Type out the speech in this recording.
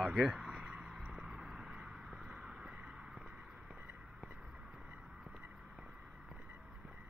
Lage.